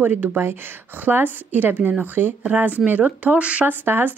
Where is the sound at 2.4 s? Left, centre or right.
Right.